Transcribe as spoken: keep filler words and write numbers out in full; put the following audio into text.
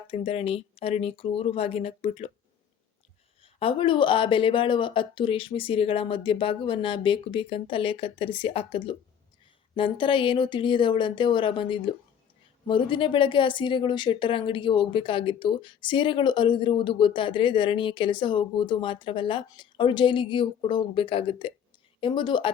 ಧರಣಿ. ಹರಿಣಿ ಕ್ರೂರವಾಗಿ ನಕ್ಬಿಟ್ಲು. ಅವಳು ಆ ಬೆಲೆಬಾಳುವ ಹತ್ತು ರೇಷ್ಮೆ ಸೀರೆಗಳ ಮಧ್ಯಭಾಗವನ್ನು ಬೇಕು ಬೇಕಂತಲೇ ಕತ್ತರಿಸಿ ಹಾಕಿದ್ಲು. ನಂತರ ಏನೂ ತಿಳಿಯದವಳಂತೆ ಹೊರ ಬಂದಿದ್ಲು. ಮರುದಿನ ಬೆಳಗ್ಗೆ ಆ ಸೀರೆಗಳು ಶೆಟ್ಟರ ಅಂಗಡಿಗೆ ಹೋಗಬೇಕಾಗಿತ್ತು. ಸೀರೆಗಳು ಹರಿದಿರುವುದು ಗೊತ್ತಾದರೆ ಧರಣಿಯ ಕೆಲಸ ಹೋಗುವುದು ಮಾತ್ರವಲ್ಲ, ಅವಳು ಜೈಲಿಗೆ ಕೂಡ ಹೋಗಬೇಕಾಗುತ್ತೆ ಎಂಬುದು.